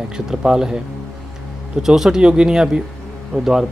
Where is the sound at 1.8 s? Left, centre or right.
Centre.